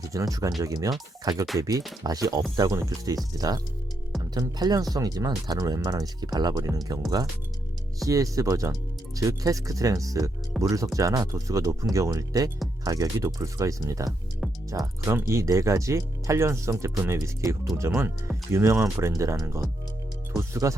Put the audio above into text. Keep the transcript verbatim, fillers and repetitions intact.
기준은 주관적이며 가격 대비 맛이 없다고 느낄 수도 있습니다. 아무튼 팔 년 숙성이지만 다른 웬만한 위스키 발라버리는 경우가 CS 버전, 즉 cask strength, 물을 섞지 않아 도수가 높은 경우일 때 가격이 높을 수가 있습니다. 자, 그럼 이 네 가지 팔 년 숙성 제품의 위스키의 공통점은 유명한 브랜드라는 것, 도수가.